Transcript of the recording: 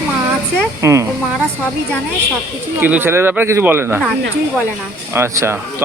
মা আছে, ও মারা সবই জানে, সব কিছু। কিন্তু ছেলের ব্যাপারে কিছু বলে না? না, কিছুই বলে না। আচ্ছা, তো।